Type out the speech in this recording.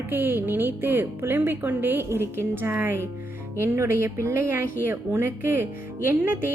வாழ்க்கையை நினைத்து புலம்பிக் கொண்டே இருக்கின்றாய். என்னுடைய பிள்ளையாகிய உனக்கு என்ன